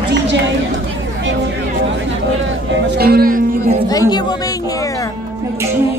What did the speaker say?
DJ. Thank you for being here.